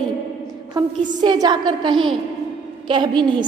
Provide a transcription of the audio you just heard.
हम किससे जाकर कहें, कह भी नहीं।